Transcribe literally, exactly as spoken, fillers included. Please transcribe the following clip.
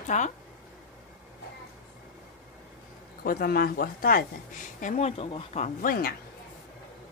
Tá? Coisa mais gostosa. É muito gostosinha.